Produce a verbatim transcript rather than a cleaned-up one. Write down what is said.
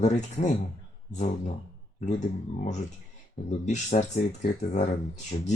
Дарить книгу заодно. Люди можуть якби більш серце відкрити зараз, що.